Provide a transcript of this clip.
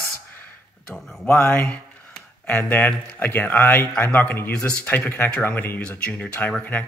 Don't know why. And then again, I'm not going to use this type of connector. I'm going to use a junior timer connector.